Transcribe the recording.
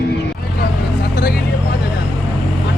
17 के लिए 5000।